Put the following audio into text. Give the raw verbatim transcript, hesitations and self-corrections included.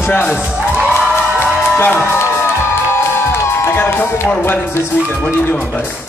Travis. Travis. I got a couple more weddings this weekend. What are you doing, buddy?